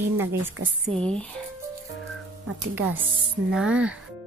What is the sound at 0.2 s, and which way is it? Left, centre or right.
Music, centre.